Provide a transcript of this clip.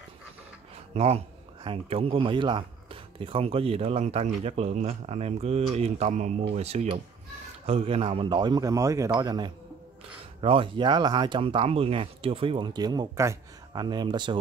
Ngon, hàng chuẩn của Mỹ làm thì không có gì để lăn tăn về chất lượng nữa, anh em cứ yên tâm mà mua về sử dụng. Hư cái nào mình đổi mấy cái mới cái đó cho anh em. Rồi giá là 280.000, chưa phí vận chuyển một cây. Anh em đã sở hữu.